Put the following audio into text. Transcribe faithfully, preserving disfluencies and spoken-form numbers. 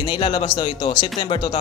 Na ilalabas daw ito September two